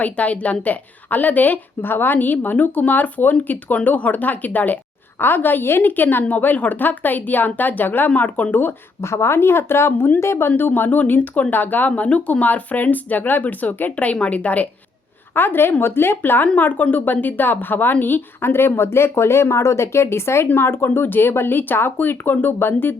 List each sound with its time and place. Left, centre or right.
0.0 s a woman's voice: left
9.0 s speech: left
10.6 s a woman's voice: left
15.4 s a woman's voice: left
16.6 s a woman's voice: left